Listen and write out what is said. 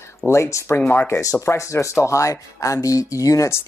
Late spring market. So prices are still high and the units,